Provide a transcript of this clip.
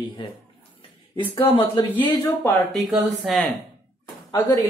है। इसका मतलब ये जो पार्टिकल्स हैं, अगर